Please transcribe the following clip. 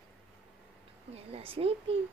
Yalla sleeping.